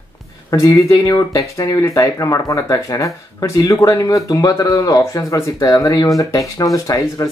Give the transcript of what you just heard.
Friends, ಈ ರೀತಿಯಾಗಿ ನೀವು ಟೆಕ್ಸ್ಟ್ ನೀವು ಇಲ್ಲಿ ಟೈಪ್ ನ ಮಾಡ್ಕೊಂಡ ತಕ್ಷಣ ಫ್ರೆಂಡ್ಸ್ ಇಲ್ಲೂ ಕೂಡ ನಿಮಗೆ ತುಂಬಾ ತರದ ಒಂದು ಆಪ್ಷನ್ಸ್ ಗಳು ಸಿಗ್ತಾ ಇದೆ. ಅಂದ್ರೆ ಈ ಒಂದು ಟೆಕ್ಸ್ಟ್ ನ ಒಂದು ಸ್ಟೈಲ್ಸ್ ಗಳು.